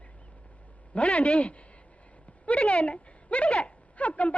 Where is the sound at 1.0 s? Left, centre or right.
Left.